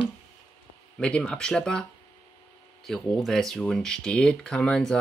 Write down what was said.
Mit dem Abschlepper. Die Rohversion steht, kann man sagen.